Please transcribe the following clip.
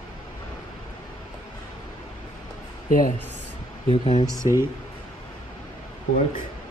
Yes, you can see work.